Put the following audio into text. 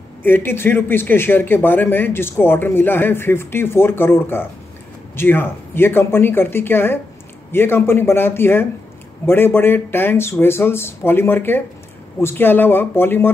83 rupees के share के बारे में, जिसको ऑर्डर मिला है 54 करोड़ का। जी हाँ, ये कंपनी करती क्या है? ये कंपनी बनाती है बड़े बड़े tanks, vessels polymer के। उसके अलावा पॉलीमर।